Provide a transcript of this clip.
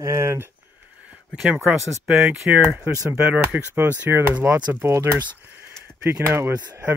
And we came across this bank here. There's some bedrock exposed here. There's lots of boulders peeking out with heavy.